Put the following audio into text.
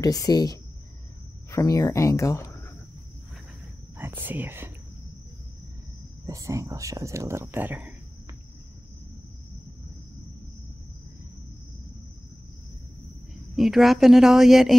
To see from your angle. Let's see if this angle shows it a little better. You dropping it all yet,